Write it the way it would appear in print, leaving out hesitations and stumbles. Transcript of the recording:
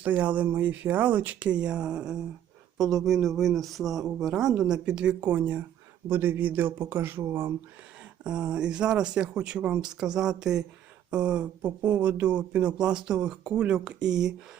Стояли мої фіалочки, я половину винесла у веранду на підвіконня, буде відео, покажу вам. І зараз я хочу вам сказати по поводу пінопластових кульок і